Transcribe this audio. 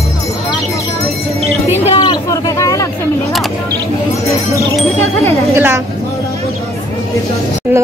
पिंजरा 800 रुपये का अलग से मिलेगा। ये कैसे ले जाएंगे?